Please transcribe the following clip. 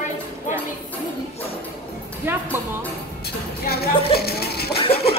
Yeah. Do you have pomo? Yeah, we have pomo.